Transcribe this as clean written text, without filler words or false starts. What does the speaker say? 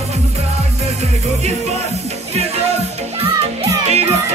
Pragnę tego, nie spać, zwiedzać i.